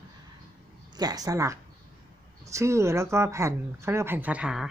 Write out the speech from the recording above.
แกะสลัก ชื่อแล้วก็แผ่นเขาเรียกแผ่นคาถา